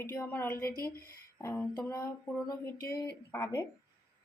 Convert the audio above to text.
Video আমার already তোমরা পুরোনো ভিডিও পাবে।